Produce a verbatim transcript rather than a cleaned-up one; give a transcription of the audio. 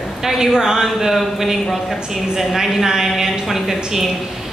Now, you were on the winning World Cup teams in ninety-nine and twenty fifteen.